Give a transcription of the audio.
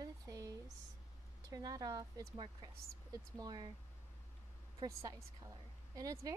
The face, turn that off, it's more crisp, it's more precise color, and it's very